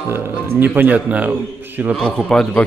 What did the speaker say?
Непонятно, Шрила Прабхупада.